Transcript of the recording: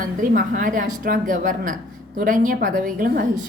മന്ത്രി, മഹാരാഷ്ട്ര ഗവർണർ തുടങ്ങിയ പദവികളും വഹിച്ചു.